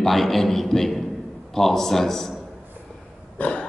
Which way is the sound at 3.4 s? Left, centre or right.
Left.